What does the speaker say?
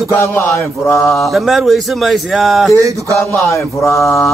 Dukaan maahin furaa. Dameer weyse maysiyaa. Ey dukaan maahin furaa.